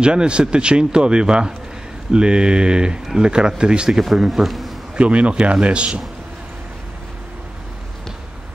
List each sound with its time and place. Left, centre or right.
0.0 s a man's voice: right
4.3 s a man's voice: centre
4.9 s a man's voice: right